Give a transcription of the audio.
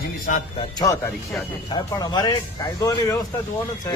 7, 6 તારીખ છે આજે. સાહેબ, પણ અમારે કાયદો અને વ્યવસ્થા જોવાનું છે.